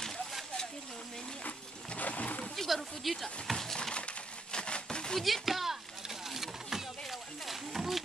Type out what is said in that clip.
Chigwa Rufujita. Rufujita.